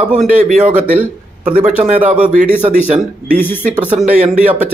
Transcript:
ബാബുവിന്റെ വിയോഗത്തിൽ പ്രതിപക്ഷ നേതാവ് VD Satheesan, DCC president ND Appachan.